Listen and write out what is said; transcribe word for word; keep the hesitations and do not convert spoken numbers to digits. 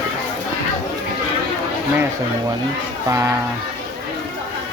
แม่สงวนปลา